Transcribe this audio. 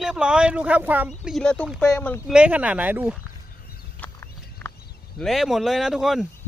เรียบร้อยดูครับความอีเละตุ้มเป๊ะมันเละขนาดไหนดู เละหมดเลยนะทุกคน